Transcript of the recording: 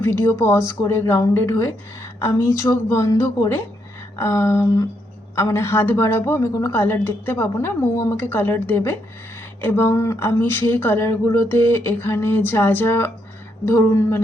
Video pause করে grounded হয়ে আমি চোখ বন্ধ করে মানে হাত বাড়াবো, আমি কোনো কালার দেখতে পাবো না, মৌ আমাকে কালার দেবে এবং আমি সেই কালারগুলোতে এখানে যা যা ধরুন।